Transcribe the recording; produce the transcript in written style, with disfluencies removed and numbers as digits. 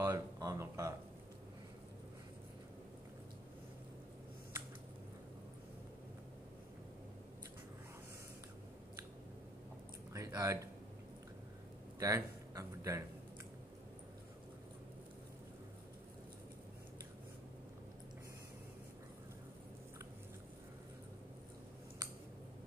Oh my god. I add 10 out of 10.